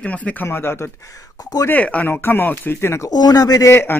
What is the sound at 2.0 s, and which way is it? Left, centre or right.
Speech, left.